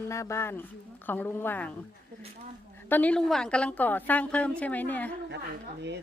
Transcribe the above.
หน้าบ้านของลุงหว่าง ตอนนี้ลุงหว่างกำลังก่อสร้างเพิ่มใช่ไหมเนี่ย ครับอันนี้